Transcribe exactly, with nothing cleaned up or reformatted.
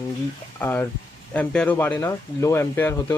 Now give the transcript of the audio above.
আর অ্যাম্পেয়ারও বাড়ে না, লো অ্যাম্পেয়ার হতেও।